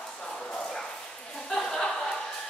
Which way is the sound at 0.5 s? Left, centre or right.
Left.